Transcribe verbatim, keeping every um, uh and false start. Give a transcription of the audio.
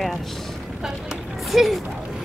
Yes.